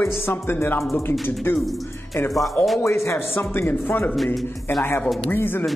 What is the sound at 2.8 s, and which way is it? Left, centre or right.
Speech, left.